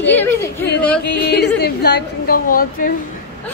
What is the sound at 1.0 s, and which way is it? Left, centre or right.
A woman's voice, left.